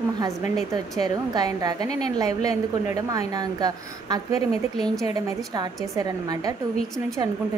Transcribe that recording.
మా హస్బెండ్ అయితే వచ్చారు. ఇంకా ఆయన రాగానే నేను లైవ్లో ఎందుకు ఉండడం, ఆయన ఇంకా అక్వేరియం అయితే క్లీన్ చేయడం అయితే స్టార్ట్ చేశారనమాట. 2 వీక్స్ నుంచి అనుకుంటున్నాను.